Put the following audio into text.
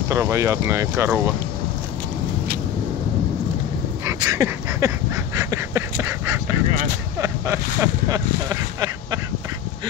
Травоядная корова.